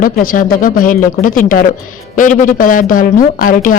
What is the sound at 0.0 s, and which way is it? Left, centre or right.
Speech, left.